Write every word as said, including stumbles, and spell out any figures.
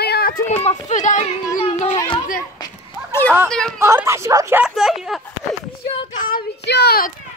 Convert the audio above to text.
Hayatımı mahveden günlerde. Arda çok yakın. Çok abi çok.